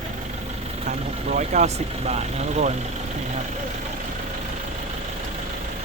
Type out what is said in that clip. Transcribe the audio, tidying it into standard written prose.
1,690 บาทนะทุกคนนี่ครับ